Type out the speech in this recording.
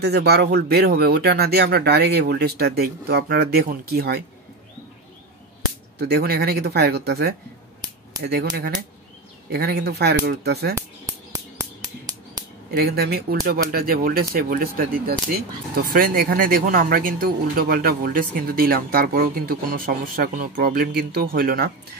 যে 12 ভোল্ট বের হবে ওটা না দিয়ে আমরা ডাইরেক্ট এই ভোল্টেজটা দেই। তো আপনারা দেখুন কি হয়। তো দেখুন এখানে কিন্তু ফায়ার করতেছে, দেখুন এখানে কিন্তু ফায়ার করতেছে। এটা কিন্তু আমি উল্টো পাল্টা যে ভোল্টেজ সেই ভোল্টেজটা দিতেছি। তো ফ্রেন্ড এখানে দেখুন আমরা কিন্তু উল্টো পাল্টা ভোল্টেজ কিন্তু দিলাম, তারপরেও কিন্তু কোনো সমস্যা কোনো প্রবলেম কিন্তু হইলো না।